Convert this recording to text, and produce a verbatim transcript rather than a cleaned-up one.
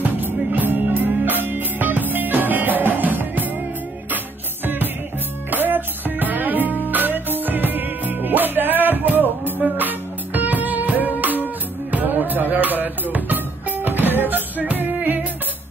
Can't you see? Can't you see? Can't you see what that woman she's been doing to me? One more time, everybody, let's go. Can't you see?